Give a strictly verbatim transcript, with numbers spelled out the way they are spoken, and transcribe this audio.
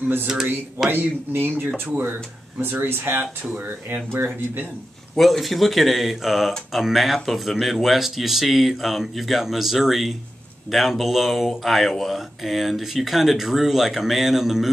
Missouri, why you named your tour Missouri's Hat Tour, and where have you been? Well, if you look at a, uh, a map of the Midwest, you see um, you've got Missouri down below Iowa, and if you kind of drew like a man on the moon,